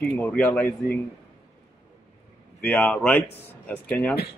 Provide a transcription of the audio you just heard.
Or realizing their rights as Kenyans.